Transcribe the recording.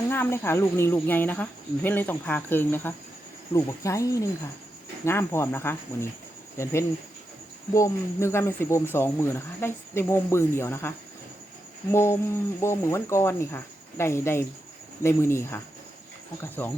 งามเลยค่ะ ลูกนี้ลูกใหญ่นะคะเพ็ญเลยต้องผ่าเคิ่งนะคะ ลูกบักใหญ่หนึ่งค่ะ งามพร้อมนะคะมื้อนี้เดือนเพ็ญ บ่มนึกว่าแม่นสิบ่มสองมื้อนะคะ ได้บ่มมื้อเดียวนะคะ บ่มมื้อวันก่อนนี่ค่ะ ได้มื้อนี้ค่ะ มันก็สอง